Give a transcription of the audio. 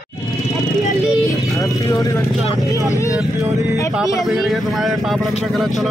Happy Holi बच्चों, happy Holi, happy Holi. पापड़ बिक रही है तुम्हारे, पापड़ पे गलत चलो।